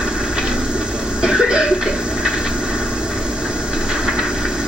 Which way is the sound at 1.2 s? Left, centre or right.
Right.